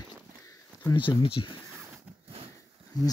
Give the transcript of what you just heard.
थोड़ा नीचे नीचे।